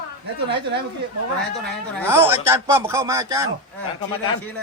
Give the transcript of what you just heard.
ไหนตัวไหนตัวไหนเมื่อกี้บอกว่า ตัวไหนตัวไหนตัวไหน เอาอาจารย์ป้อมเข้ามาอาจารย์ เข้ามาอาจารย์ ชี้เลย